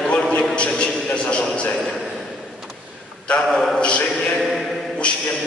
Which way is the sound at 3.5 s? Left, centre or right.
Centre.